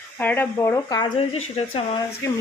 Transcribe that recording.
আর একটা বড় কাজ হয়েছে, সেটা হচ্ছে আমার আজকে।